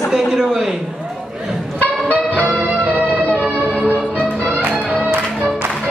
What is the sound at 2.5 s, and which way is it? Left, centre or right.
Music, right.